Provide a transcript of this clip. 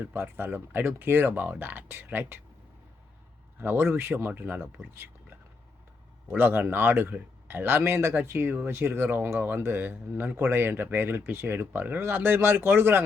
பார்த்தாலும் I don't care about that, right? ஆனால் ஒரு விஷயம் மட்டும் நல்லா புரிஞ்சுக்கோங்க. உலக நாடுகள் எல்லாமே இந்த கட்சி வச்சிருக்கிறவங்க வந்து நன்கொடை என்ற பெயரில் பிச்சை எடுப்பார்கள். அந்த மாதிரி கொடுக்குறாங்க.